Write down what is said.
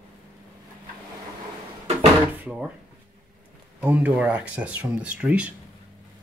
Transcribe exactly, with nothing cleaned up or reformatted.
Third floor, own door access from the street.